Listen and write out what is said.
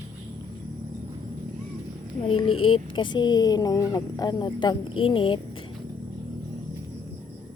Maliliit kasi nung tag-init.